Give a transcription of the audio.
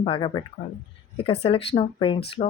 బాగా పెట్టుకోవాలి. ఇక సెలెక్షన్ ఆఫ్ పెయింట్స్లో.